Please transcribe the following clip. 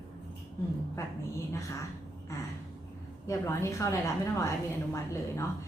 แบบนี้นะคะ เรียบร้อยนี่เข้าได้แล้วไม่ต้องรอแอดมินอนุมัติเลยเนาะ